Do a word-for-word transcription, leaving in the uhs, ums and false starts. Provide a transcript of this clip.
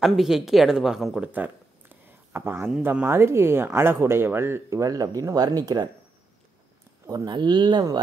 அம்பிகைக்கு இடது பாகம் கொடுத்தார். அப்போ அந்த மாதிரி அழகுடையவள் இவள் அப்படின்னு வர்ணிக்கிறார். ஒரு நல்ல.